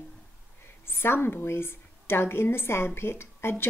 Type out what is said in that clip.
Some boys dug in the sandpit a